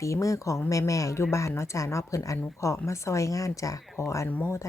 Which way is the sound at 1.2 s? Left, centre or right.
Left.